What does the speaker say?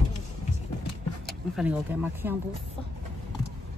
I'm finna go get my candles.